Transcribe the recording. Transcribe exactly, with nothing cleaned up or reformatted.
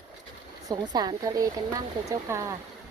สงสารทะเลกันมั่งเถอะเจ้าค่ะ